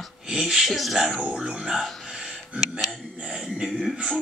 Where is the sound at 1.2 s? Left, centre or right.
Centre.